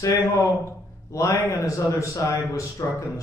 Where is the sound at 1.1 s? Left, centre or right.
Left.